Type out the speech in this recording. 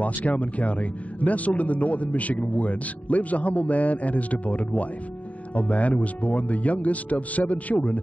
Roscommon County, nestled in the northern Michigan woods, lives a humble man and his devoted wife. A man who was born the youngest of 7 children.